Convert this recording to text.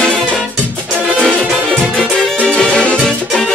(no speech)